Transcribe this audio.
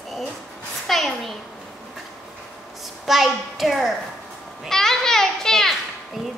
Spider-Man. Spider. I can't.